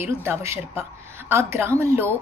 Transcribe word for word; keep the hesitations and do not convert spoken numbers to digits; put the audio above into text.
పేరు దవషర్ప. ఆ గ్రామంలో.